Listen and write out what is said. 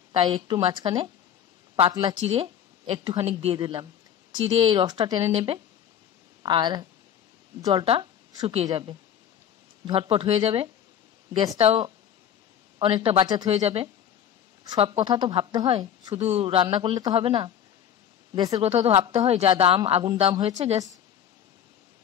তাই একটু মাঝখানে পাতলা চিড়ে একটুখানি দিয়ে দিলাম। চিড়ে এই রসটা টেনে নেবে আর জলটা শুকিয়ে যাবে, ঝটপট হয়ে যাবে, গ্যাসটাও অনেকটা বাঁচাত হয়ে যাবে। সব কথা তো ভাবতে হয়, শুধু রান্না করলে তো হবে না, গ্যাসের কথা তো ভাবতে হয়। যা দাম, আগুন দাম হয়েছে গ্যাস।